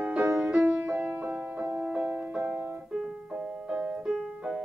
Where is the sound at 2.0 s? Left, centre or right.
Centre.